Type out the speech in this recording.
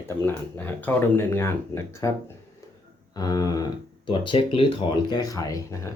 ตำนานนะฮะเข้าดำเนินงานนะครับ ตรวจเช็คหรือถอนแก้ไขนะฮะ